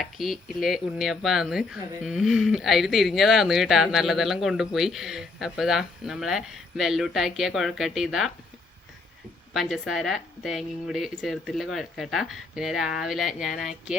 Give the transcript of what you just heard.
ഇല്ലേ ഉണ്ണിയപ്പാന്ന് അതിൽ തിരിഞ്ഞതാണ് കേട്ടാ, നല്ലതെല്ലാം കൊണ്ടുപോയി. അപ്പോൾ ഇതാ നമ്മളെ വെല്ലൂട്ടാക്കിയ കുഴക്കട്ട ഇതാ, പഞ്ചസാര തേങ്ങയും കൂടി ചേർത്തില്ല കുഴക്കട്ട. പിന്നെ രാവിലെ ഞാനാക്കിയ.